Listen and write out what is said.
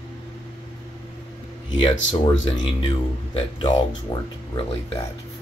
He had sores and he knew that dogs weren't really that.